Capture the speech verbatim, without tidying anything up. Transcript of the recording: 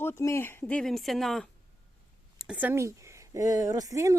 От ми дивимося на самі е, рослину.